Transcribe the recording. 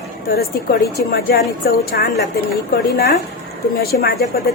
तरच ती कढीची मजा आणि चव छान लागते. आणि ही कढी ना तुम्ही अशी माझ्या पद्धतीने.